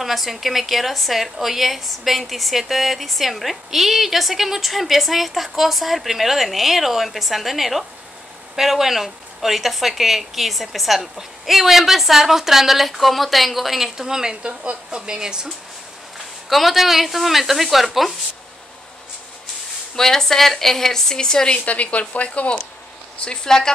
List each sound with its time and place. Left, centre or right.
0.0 s a woman's voice: centre
13.9 s speech: centre
16.4 s a woman's voice: centre
20.0 s speech: centre
21.6 s speech: left
23.2 s speech: centre